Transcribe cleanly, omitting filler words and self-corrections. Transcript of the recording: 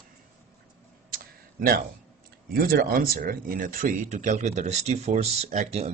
Now, use your answer in a 3 to calculate the resistive force acting.